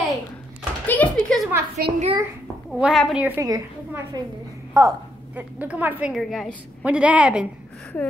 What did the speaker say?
I think it's because of my finger. What happened to your finger? Look at my finger. Oh. Look at my finger, guys. When did that happen?